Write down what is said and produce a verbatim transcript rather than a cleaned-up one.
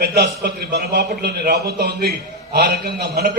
పెద్ద ఆసుపత్రి మన బాపట్లోనే రాబోతా ఉంది. ఆ రకంగా మన.